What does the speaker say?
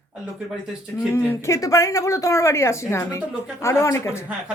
আর লোকের বাড়িতে এসছে খেতে। খেতে পারি না বলে তোমার বাড়ি আসি না আমি। এই জন্য তো লোকে এখন আচ্ছা করে- আরো অনেক আছে। হ্যাঁ।